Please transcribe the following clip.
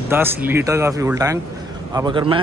10 litre का fuel tank. अब अगर मैं